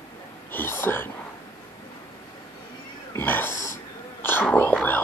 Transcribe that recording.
He said, Miss Trollwell.